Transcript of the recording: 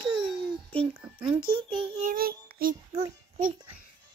Tinkle, monkey, tinkle, tinkle.